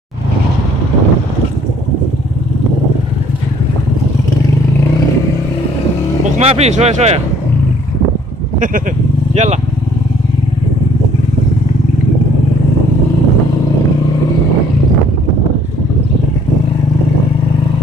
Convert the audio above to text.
مخ ما في شوية شوية. يلا.